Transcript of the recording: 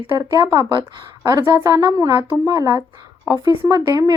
तर त्याबाबत अर्जाचा नमुना तुम्हाला ऑफिसमध्ये मिळेल.